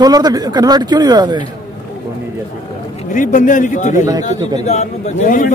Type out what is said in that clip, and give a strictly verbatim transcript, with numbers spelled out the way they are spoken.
Solar तो convert क्यों नहीं होया? गरीब बंदे नहीं कितों।